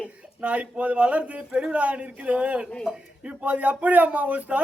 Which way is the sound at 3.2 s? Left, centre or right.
Right.